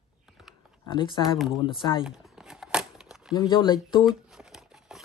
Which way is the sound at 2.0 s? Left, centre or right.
Centre.